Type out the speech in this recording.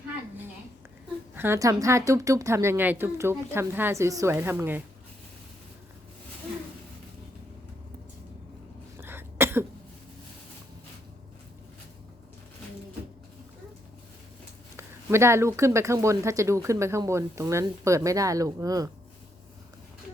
ท่านยังไง ฮะทำท่าจุ๊บจุ๊บทำยังไง จุ๊บจุ๊บทำท่าสวยๆทำไง ไม่ได้ลูกขึ้นไปข้างบน ถ้าจะดูขึ้นไปข้างบน ตรงนั้นเปิดไม่ได้ลูกเออ